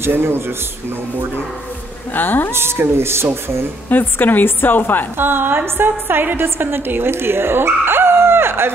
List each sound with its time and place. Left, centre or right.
0.0 s a woman's voice: right
2.1 s a woman's voice: left
2.5 s speech: right
3.9 s a woman's voice: left
5.1 s a woman's voice: right